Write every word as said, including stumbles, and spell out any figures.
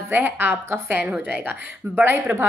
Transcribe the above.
वह आपका फैन हो जाएगा। बड़ा ही प्रभाव।